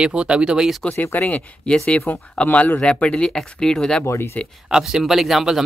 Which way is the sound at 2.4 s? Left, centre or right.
Left.